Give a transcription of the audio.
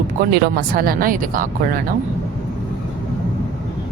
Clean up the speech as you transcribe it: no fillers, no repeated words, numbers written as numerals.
ರುಬ್ಕೊಂಡಿರೋ ಮಸಾಲಾನ ಇದಕ್ಕೆ ಹಾಕ್ಕೊಳ್ಳೋಣ.